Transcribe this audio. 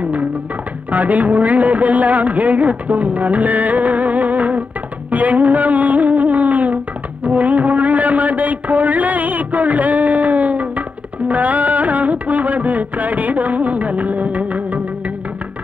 அதில் உள்ளதெல்லாம் எழுத்தும் அல்ல. எண்ணம் உன் உள்ளமதை கொள்ளை கொள்ள நான் அனுப்புவது கடிதம் அல்ல.